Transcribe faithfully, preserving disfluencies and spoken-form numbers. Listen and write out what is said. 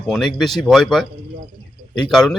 অনেক বেশি ভয় পায় এই কারণে।